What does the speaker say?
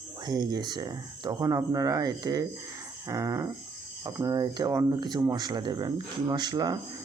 হয়ে গেছে। তখন আপনারা এতে অন্য কিছু মশলা দেবেন। কি মশলা?